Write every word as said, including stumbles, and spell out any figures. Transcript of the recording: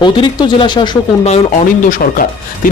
অতিরিক্ত জেলা শাসক উন্নয়ন অনিন্দ সরকার। তিনি।